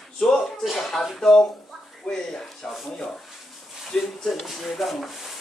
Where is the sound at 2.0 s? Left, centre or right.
Centre.